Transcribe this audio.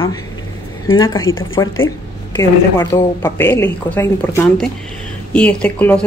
Una cajita fuerte que es donde guardo papeles y cosas importantes. Y este closet.